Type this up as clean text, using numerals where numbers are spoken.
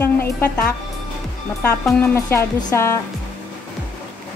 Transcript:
Maipatak, matapang na masyado sa.